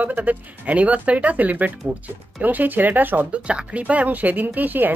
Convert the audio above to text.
তাদের অ্যানিভার্সারিটা সেলিব্রেট করছে এবং সেই ছেলেটা সদ্য চাকরি পায় এবং সেদিনকেই সেই।